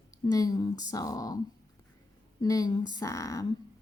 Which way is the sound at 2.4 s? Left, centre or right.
Centre.